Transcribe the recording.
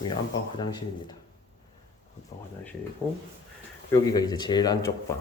여기 안방 화장실입니다. 안방 화장실이고 여기가 이제 제일 안쪽 방.